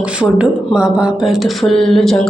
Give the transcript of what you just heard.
Food. మా పాప అయితే ఫుల్ జంక్.